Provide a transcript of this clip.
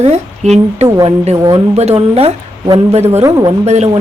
Into 1, 9 ஒன்றா 9 வரும். 9இல்.